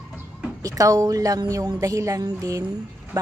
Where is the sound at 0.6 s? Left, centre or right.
Right.